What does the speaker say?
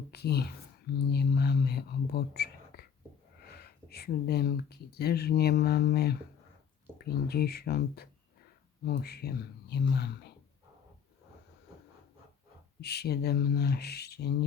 Nie mamy oboczek. Siódemki też nie mamy. 58 nie mamy. 17.